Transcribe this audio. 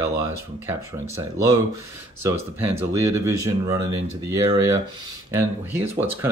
Allies from capturing St. Lo. So it's the Panzer Lehr Division running into the area. And here's what's kind